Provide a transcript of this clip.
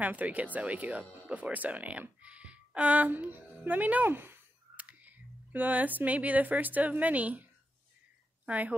Have three kids that wake you up before 7 a.m. Let me know. This may be the first of many. I hope.